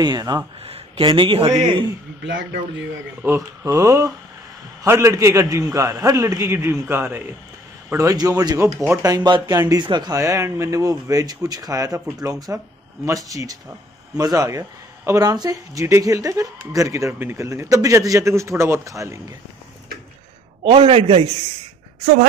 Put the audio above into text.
है ना, कहने की हद नहीं। Black out G wagon. ओहो, हर लड़के का ड्रीम कार है, हर लड़के की ड्रीम कार है ये। बट भाई जो मर्जी को, बहुत टाइम बाद कैंडीज का खाया एंड मैंने वो वेज कुछ खाया था फुटलॉन्ग सा, मस्त चीज था, मजा आ गया। अब आराम से जीटे खेलते हैं, फिर घर की तरफ भी निकल लेंगे, तब भी जाते जाते कुछ थोड़ा बहुत खा लेंगे। All right guys, सो भाई।